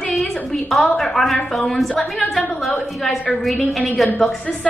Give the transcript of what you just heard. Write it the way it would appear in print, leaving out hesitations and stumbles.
We all are on our phones. Let me know down below if you guys are reading any good books this